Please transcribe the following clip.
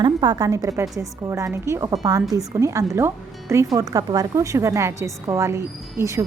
మనం పాకాన్ని ప్రిపేర్ చేసుకోవడానికి ఒక పాన్ తీసుకుని అందులో 3/4 కప్ వరకు షుగర్ని యాడ్ చేసుకోవాలి. ఈ షుగర్